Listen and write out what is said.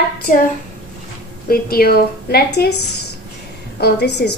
With your lettuce. Oh, this is